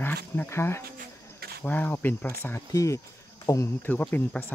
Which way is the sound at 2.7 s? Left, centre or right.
Left.